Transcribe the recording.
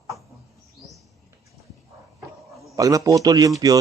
Pag naputol yung fuse,